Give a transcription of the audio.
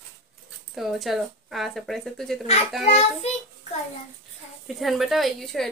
તો ચલો, આ સરપ્રાઈઝ હતું જે તમને બતાવવાનું હતું. તિથાન બતાવાઈ ગયું છે.